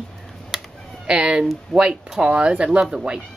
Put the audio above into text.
And white paws. I love the white.